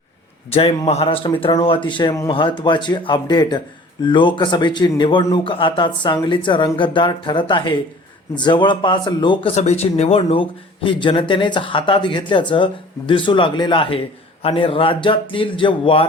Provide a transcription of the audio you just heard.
जय महाराष्ट्र मित्रांनो, अतिशय महत्त्वाची अपडेट. लोकसभेची निवडणूक आता चांगलीच रंगतदार ठरत आहे. जवळपास लोकसभेची निवडणूक ही जनतेनेच हातात घेतल्याचं दिसू लागलेलं आहे आणि राज्यातील जे वार.